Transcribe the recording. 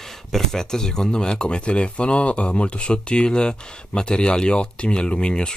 Perfette secondo me come telefono, molto sottile, materiali ottimi, alluminio.